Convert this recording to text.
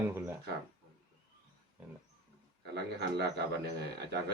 นพุ่นแหละ ครับ นั่นแหละ หลังจากหันแล้วก็บัดนี้อาจารย์ก็